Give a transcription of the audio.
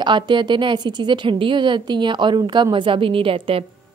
आते आते ना ऐसी चीज़ें ठंडी हो जाती हैं और उनका मज़ा भी नहीं रहता है।